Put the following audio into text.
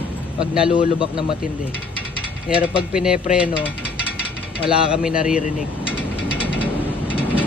Pag nalulubak na matindi. Pero pag pinepreno, wala kami naririnig.